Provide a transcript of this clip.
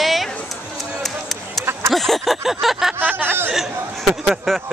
Name?